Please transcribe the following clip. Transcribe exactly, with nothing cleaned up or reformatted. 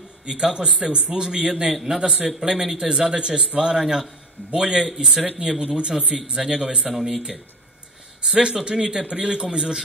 I kako ste u službi jedne nadasve plemenite zadaće stvaranja bolje i sretnije budućnosti za njegove stanovnike. Sve što činite prilikom izvršavanja